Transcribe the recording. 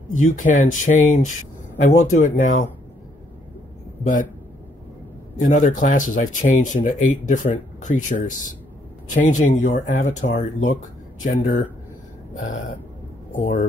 You can change, I won't do it now, but in other classes I've changed into 8 different creatures. Changing your avatar look, gender, or